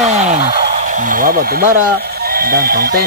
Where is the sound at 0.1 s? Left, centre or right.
Right.